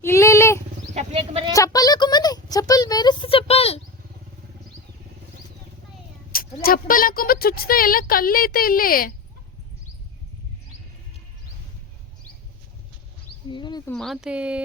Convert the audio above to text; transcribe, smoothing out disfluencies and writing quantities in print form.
ಇಲ್ಲಿ ಇಲ್ಲಿ ಚಪ್ಪಲ್ ಹಾಕೊಂಬಂದೆ. ಚಪ್ಪಲ್, ಬೇರೆ ಚಪ್ಪಲ್. ಚಪ್ಪಲ್ ಹಾಕೊಂಬ ಚುಚ್ಚದ ಎಲ್ಲ ಕಲ್ಲೈತೆ ಇಲ್ಲಿ. ಏನಿದು ಮಾತೆ?